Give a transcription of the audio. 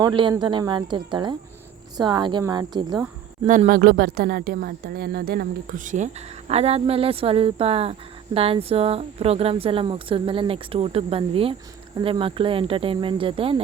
ನೋಡಲಿ ಅಂತಲೇ ಮಾಡ್ತಿರ್ತಾಳೆ. ಸೊ ಹಾಗೆ ಮಾಡ್ತಿದ್ಲು. ನನ್ನ ಮಗಳು ಭರತನಾಟ್ಯ ಮಾಡ್ತಾಳೆ ಅನ್ನೋದೇ ನಮಗೆ ಖುಷಿ. ಅದಾದಮೇಲೆ ಸ್ವಲ್ಪ ಡ್ಯಾನ್ಸು ಪ್ರೋಗ್ರಾಮ್ಸ್ ಎಲ್ಲ ಮುಗಿಸಿದ್ಮೇಲೆ ನೆಕ್ಸ್ಟ್ ಊಟಕ್ಕೆ ಬಂದ್ವಿ. ಅಂದರೆ ಮಕ್ಕಳು ಎಂಟರ್ಟೈನ್ಮೆಂಟ್ ಜೊತೆ.